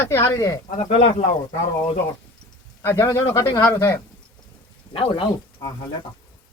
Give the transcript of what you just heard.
હારી રહે. આ તો ગ્લાસ લાવો તારો આવો જો. આ જણો જણો કટિંગ સારું થાય. લાવો લાવો. હા, લેતા.